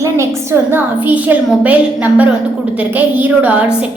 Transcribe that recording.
இல்லை நெக்ஸ்ட் வந்து official mobile number வந்து கொடுத்துருக்கேன். ஈரோடு ஆர்செட்டி.